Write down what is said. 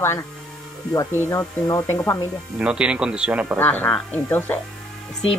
Habana. Yo aquí no tengo familia. No tienen condiciones para estar. Ajá, entonces, si